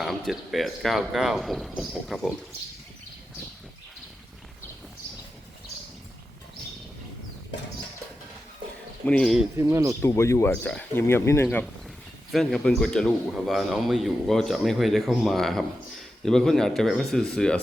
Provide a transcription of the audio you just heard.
37899666 ครับผม มื้อนี้ทีมงานรถตู้บ่อยู่อาจจะเงียบๆนิดนึงครับ แฟนกับเพิ่นก็จะรู้ครับว่าน้องไม่อยู่ก็จะไม่ค่อยได้เข้ามาครับหรือบางคนอาจจะแวะมาซื้อเสื้อ